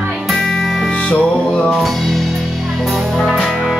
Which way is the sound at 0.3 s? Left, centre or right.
Centre.